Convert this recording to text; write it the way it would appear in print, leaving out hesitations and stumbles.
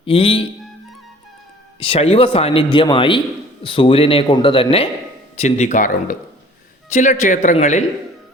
ഈ ശൈവ സാന്നിധ്യമായി സൂര്യനെ കൊണ്ട് തന്നെ ചിന്തിക്കാറുണ്ട്. ചില ക്ഷേത്രങ്ങളിൽ